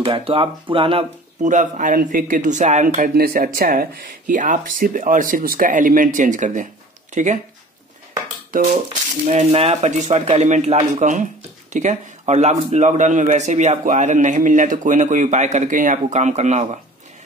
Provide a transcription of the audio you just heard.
है। तो आप पुराना पूरा आयरन फेंक के दूसरा आयरन खरीदने से अच्छा है कि आप सिर्फ और सिर्फ उसका एलिमेंट चेंज कर दें, ठीक है। तो मैं नया 25 वाट का एलिमेंट ला चुका हूँ, ठीक है। और लॉकडाउन में वैसे भी आपको आयरन नहीं मिलना है तो कोई ना कोई उपाय करके ही आपको काम करना होगा।